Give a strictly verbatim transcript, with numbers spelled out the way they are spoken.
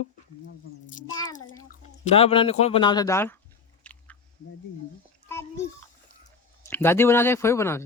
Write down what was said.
દાળ બનાવવાની. કોણ બનાવશે દાળ? દાદી બનાવશે, ફોઈ બનાવશે?